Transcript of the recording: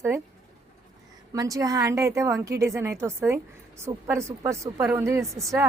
మంచిగా హ్యాండ్ అయితే వంకీ డిజైన్ అయితే వస్తుంది. Super super super ఉంది సిస్టర్.